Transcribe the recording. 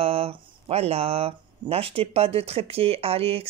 Voilà. N'achetez pas de trépied à AliExpress.